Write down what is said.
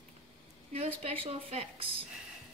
No special effects.